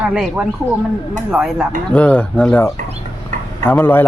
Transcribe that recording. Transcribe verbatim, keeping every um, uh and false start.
เลขวันครูมันมันลอยหลังนะ เออ นั่นแหล้ว หามันลอย